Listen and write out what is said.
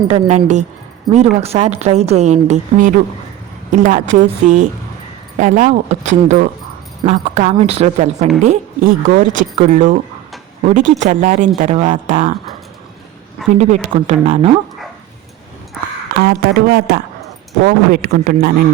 ఉంటుందండి. మీరు ఒకసారి ట్రై చేయండి. మీరు ఇలా చేసి ఎలా వచ్చిందో నాకు కామెంట్స్లో తెలపండి. ఈ గోరు చిక్కుళ్ళు ఉడికి చల్లారిన తర్వాత పిండి పెట్టుకుంటున్నాను. ఆ తరువాత పోపు పెట్టుకుంటున్నానండి.